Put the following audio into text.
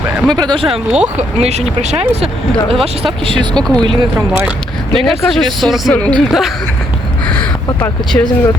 Мы продолжаем влог, мы еще не прощаемся. Да. Ваши ставки, через сколько у Элины трамвай? Мне кажется, через 40 минут. Да. Вот так вот, через минут.